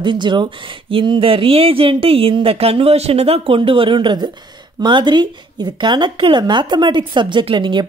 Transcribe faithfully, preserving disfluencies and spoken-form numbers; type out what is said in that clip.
பதிஞ்சிரும். இந்த ரியேஜென்ட்டு இந்த கன்வர்ஷனை தான் கொண்டு வருன்றது மாதிரி இது கணக்கில் மேத்தமேட்டிக்ஸ் சப்ஜெக்டில் நீங்கள்.